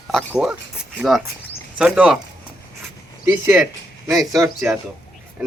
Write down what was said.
આખો જો સડો T shirt નહીં, શર્ટ છે આ તો.